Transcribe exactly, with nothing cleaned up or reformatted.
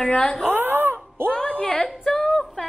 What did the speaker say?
人哦，田中。